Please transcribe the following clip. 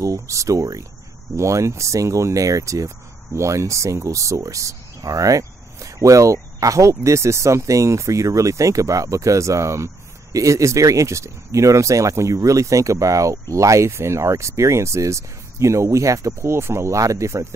Story, one single narrative, one single source. All right. Well, I hope this is something for you to really think about, because it's very interesting. You know what I'm saying? Like when you really think about life and our experiences, we have to pull from a lot of different